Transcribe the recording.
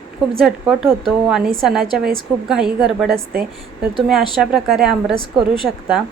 खूप झटपट होतो आणि सणाच्या वेळेस खूप घाई गडबड असते, तर तुम्ही अशा प्रकारे आमरस करू शकता.